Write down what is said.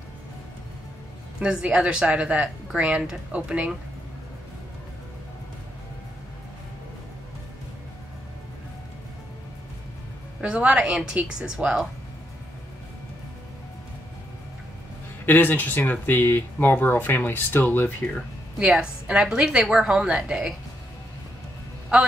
This is the other side of that grand opening. There's a lot of antiques as well. It is interesting that the Marlborough family still live here. Yes, and I believe they were home that day. Oh,